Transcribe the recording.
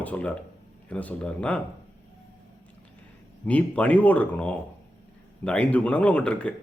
சொல்கிறார். என்ன சொல்கிறாருன்னா, நீ பணிவோடு இருக்கணும். இந்த 5 குணங்களும் உங்கள்கிட்ட இருக்குது.